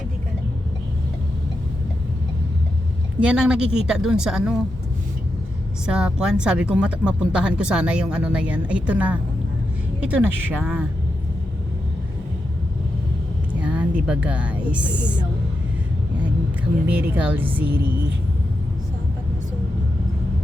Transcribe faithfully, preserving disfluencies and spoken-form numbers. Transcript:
Medical. Yan ang nakikita dun sa ano, sa kwan. Sabi ko mat- mapuntahan ko sana yung ano na yan. Ay, ito na. Ito na siya. Yan, di ba guys? Yan, Medical City. Sa apat na sulok.